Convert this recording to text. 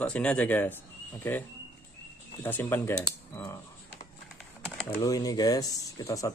Taruh sini aja guys. Oke, kita simpan guys. Nah. Lalu ini guys, kita